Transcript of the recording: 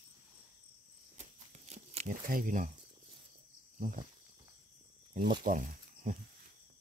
เห็ดไข่พี่น้อง นั่นครับ เห็นบ่กล้อง